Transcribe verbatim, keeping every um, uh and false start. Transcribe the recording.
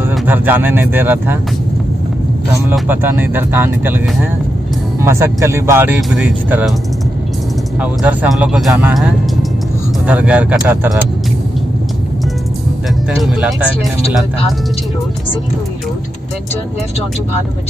उधर जाने नहीं दे रहा था, तो हम लोग पता नहीं इधर कहाँ निकल गए हैं, मसकली बाड़ी ब्रिज तरफ। अब उधर से हम लोग को जाना है उधर गैरकटा तरफ। देखते हैं मिलाता है कि नहीं मिलाता है। Bhanumati Road, Siliguri Road, then turn left onto Bhanumati.